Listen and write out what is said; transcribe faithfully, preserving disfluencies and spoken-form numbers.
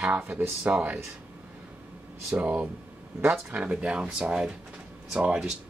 Half of this size. So that's kind of a downside. So I just